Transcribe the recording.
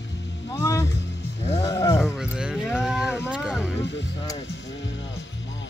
More? Yeah. Over there's where the yurt's going. Get the sign, clean it up. Come on.